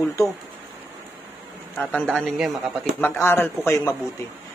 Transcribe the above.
Kulto. Tatandaan ninyo mga kapatid, mag-aral po kayong mabuti.